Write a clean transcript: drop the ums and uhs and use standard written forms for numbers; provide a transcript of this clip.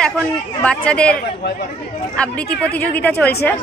এখন বাচ্চাদের আবৃত্তি প্রতিযোগিতা চলছে।